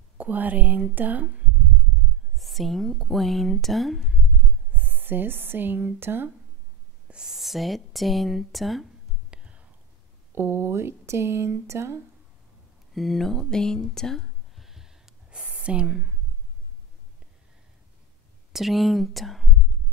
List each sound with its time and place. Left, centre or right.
0.2 s speech: right
2.3 s speech: centre
4.7 s speech: right
7.1 s speech: centre
9.3 s whispering: centre
10.3 s speech: right
12.9 s speech: centre
14.6 s a sound: centre
18.5 s speech: centre